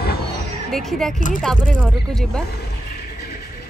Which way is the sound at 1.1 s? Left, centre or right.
Left.